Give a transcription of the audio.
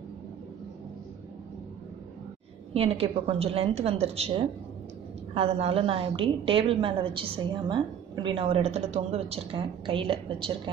எனக்கு இப்போ கொஞ்சம் லென்த் வந்துருச்சு. அதனால் நான் இப்படி டேபிள் மேலே வச்சு செய்யாமல் இப்படி நான் ஒரு இடத்துல தொங்க வச்சுருக்கேன், கையில் வச்சுருக்கேன்.